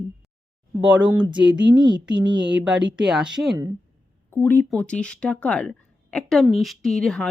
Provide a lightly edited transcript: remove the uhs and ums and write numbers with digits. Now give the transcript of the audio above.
বরং যেদিনই তিনি এ বাড়িতে আসেন 20-25 টাকার একটা মিষ্টির।